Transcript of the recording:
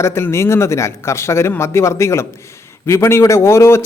നീങ്ങുന്നതിനാൽ കർഷകരും മധ്യവർത്തികളും വിപണിയുടെ ഓരോ